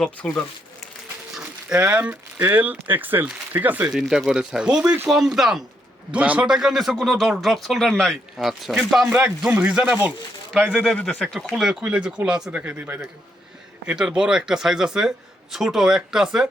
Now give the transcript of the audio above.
Drop shoulder M L XL, ঠিক আছে? তিনটা করে সাইজ। খুবই কম দাম, 200 টাকার নিচে কোনো ড্রপ শোল্ডার নাই। কিন্তু আমরা একদম রিজনেবল প্রাইসে দিয়ে দিতেছি। একটু খুলে খুলে যে খোলা আছে দেখাই দিই ভাই, দেখেন এটার বড় একটা সাইজ আছে, ছোট একটা আছে।